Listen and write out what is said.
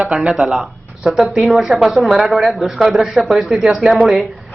काढण्यात आला. सतत 3 वर्षापासून मराठवाड्यात दुष्काळदृश्य परिस्थिती असल्यामुळे.